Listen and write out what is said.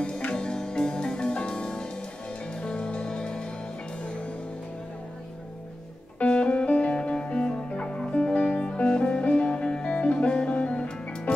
(no speech)